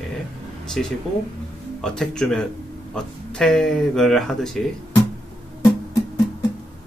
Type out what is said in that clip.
치시고 attack 주면 attack을 하듯이.